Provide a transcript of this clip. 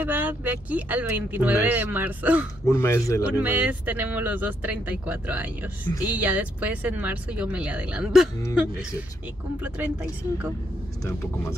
Edad de aquí al 29 de marzo. Un mes de la Un mes tenemos los dos 34 años. Y ya después en marzo yo me le adelanto. Es cierto. Y cumplo 35. Está un poco más.